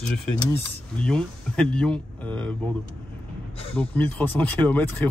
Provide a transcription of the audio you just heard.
J'ai fait Nice, Lyon, Lyon, Bordeaux. Donc 1300 km et